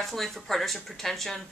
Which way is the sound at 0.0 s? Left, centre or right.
Centre.